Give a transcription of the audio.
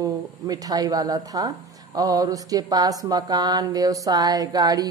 मिठाई वाला था और उसके पास मकान, व्यवसाय, गाड़ी।